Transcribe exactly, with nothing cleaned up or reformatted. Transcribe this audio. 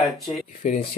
H diferencial.